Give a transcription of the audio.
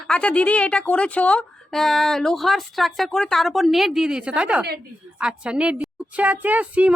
আচ্ছা দিদি, এটা করেছো লোহার স্ট্রাকচার করে তার উপর নেট দিয়ে দিয়েছো, তাই তো? আচ্ছা, নেট দিচ্ছে আছে, সিম।